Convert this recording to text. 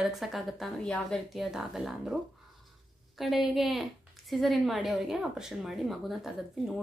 ಬದುಕ್ಸೋಕ್ಕಾಗುತ್ತಾ ಅನ್ನೋದು ಯಾವುದೇ ರೀತಿ ಅದಾಗಲ್ಲ ಅಂದರು. ಕಡೆಗೆ ಸಿಸರಿನ್ ಮಾಡಿ ಅವರಿಗೆ ಆಪ್ರೇಷನ್ ಮಾಡಿ ಮಗುನ ತೆಗೆದ್ವಿ.